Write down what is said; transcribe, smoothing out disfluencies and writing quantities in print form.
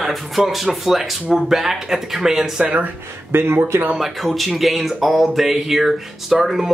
From Functional Flex, we're back at the command center. Been working on my coaching gains all day here, starting the